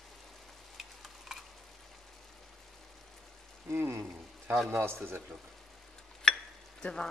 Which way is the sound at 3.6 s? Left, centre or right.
Right.